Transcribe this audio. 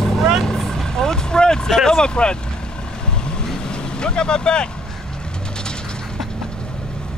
Friends, old friends. Hello, my friend. Look at my back.